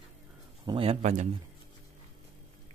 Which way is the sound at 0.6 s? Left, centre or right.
Right.